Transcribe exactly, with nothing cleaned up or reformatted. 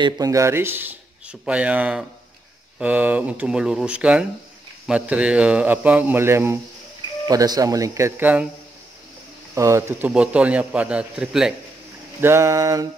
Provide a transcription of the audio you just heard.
Penggaris supaya uh, untuk meluruskan materi uh, apa melem pada saat melengketkan uh, tutup botolnya pada triplek. Dan.